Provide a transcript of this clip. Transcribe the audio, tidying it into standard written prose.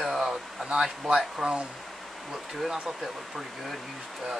A nice black chrome look to it. I thought that looked pretty good. Used